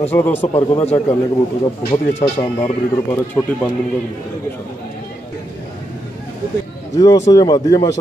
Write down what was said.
माशाअल्लाह दोस्तों, परकुंदा चेक कर लें कबूतर का, बहुत ही अच्छा शानदार ब्रीडर पर है, छोटी बंद का कबूतर है माशाअल्लाह। जी दोस्तों, ये मादी है। माशा।